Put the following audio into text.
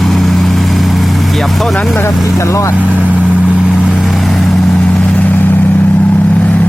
เหยียบเท่านั้นนะครับที่จะรอด